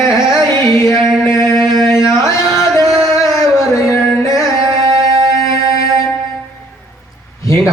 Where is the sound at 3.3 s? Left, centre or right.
Left.